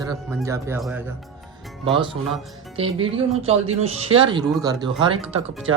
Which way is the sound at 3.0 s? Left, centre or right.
Centre.